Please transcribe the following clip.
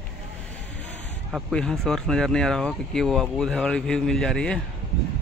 आपको यहाँ से और नज़र नहीं आ रहा होगा क्योंकि वो आपको उधर वाली व्यू मिल जा रही है।